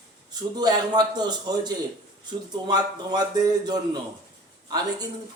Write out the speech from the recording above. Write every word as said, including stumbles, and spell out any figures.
শুধু একমাত্র হয়েছে শুধু তোমার তোমাদের জন্য। আমি কিন্তু।